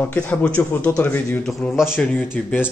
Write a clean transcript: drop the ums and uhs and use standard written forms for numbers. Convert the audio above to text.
كي تحبوا تشوفوا d'autres vidéos دخلوا la chaîne YouTube.